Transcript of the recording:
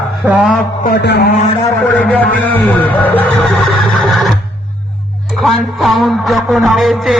সব কটা মারা পড়ে যাবি। খান সাউন্ড যখন বেঁচে।